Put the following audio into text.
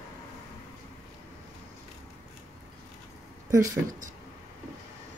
Perfect.